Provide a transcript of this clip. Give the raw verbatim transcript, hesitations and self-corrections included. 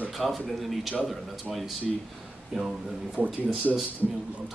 They're confident in each other, and that's why you see, you know, I mean, fourteen assists. I mean, on